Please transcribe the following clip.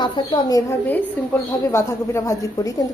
না থাকলেও আমি এভাবে সিম্পলভাবে বাঁধাকপিটা ভাজি করি, কিন্তু।